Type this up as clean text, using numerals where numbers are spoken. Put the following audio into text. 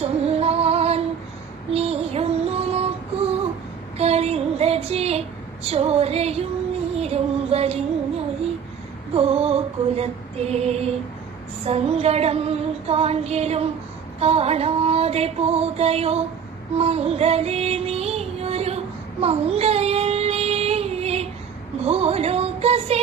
ചൊന്നാൻ നീയൊന്നു നോക്കൂ കളിന്തജേ, ചോരയും നീരും വലിഞ്ഞൊഴി ഗോകുലത്തെ. സങ്കടം കാൺകിലും കാണാതെ പോകയോ മംഗലേ, നീയൊരു മങ്കയല്ലേ. ഭൂലോക.